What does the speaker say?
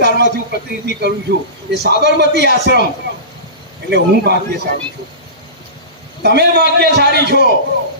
વિસ્તારમાંથી હું પ્રતિનિધિ કરું છું એ સાબરમતી આશ્રમ, એટલે હું ભાગ્યશાળી છું, તમે ભાગ્યશાળી છો.